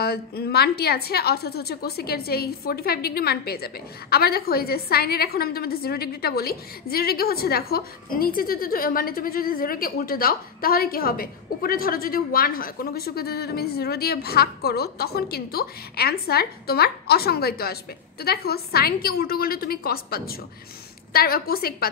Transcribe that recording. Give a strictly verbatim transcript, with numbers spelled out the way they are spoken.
মানটি আছে, অর্থাৎ হচ্ছে কোসেকের যেই forty five degree মান পেয়ে যাবে। আবার দেখো এই যে সাইনের, এখন আমি তোমাদের জিরো ডিগ্রিটা বলি। জিরো ডিগ্রি হচ্ছে দেখো নিচে যদি মানে তুমি যদি জিরোকে উল্টে দাও তাহলে কি হবে, উপরে ধরো যদি ওয়ান হয়, কোনো কিছুকে যদি তুমি জিরো দিয়ে ভাগ করো তখন কিন্তু অ্যান্সার তোমার অসংজ্ঞায়িত আসবে। তো দেখো সাইনকে উল্টো করলে তুমি কস পাচ্ছ, তার কোসেক পাচ্ছ।